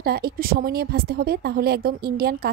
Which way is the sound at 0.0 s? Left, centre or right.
Right.